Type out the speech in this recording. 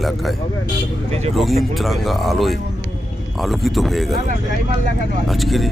এলাকায় রঙিন তিরঙ্গা আলোয় আলোকিত হয়ে গেল। আজকের।